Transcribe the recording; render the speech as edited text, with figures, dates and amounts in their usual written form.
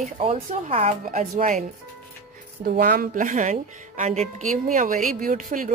I also have Ajwain, the warm plant, and it gave me a very beautiful